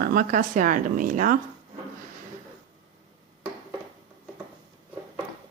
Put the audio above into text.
Makas yardımıyla.